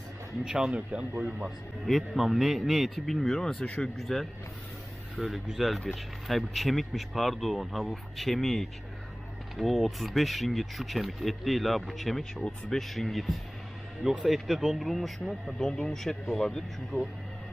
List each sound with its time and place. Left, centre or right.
0.4 s speech: centre
1.5 s speech: centre
14.0 s speech: centre
15.5 s speech: centre
16.9 s speech: left